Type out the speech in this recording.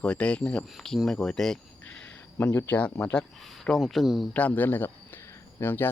ก่อยแตกนะครับกิ่งไม่ก่อยแตก มันหยุดจากมาสักร่องซึ่ง3 เดือนเลยครับ เนื่องจาก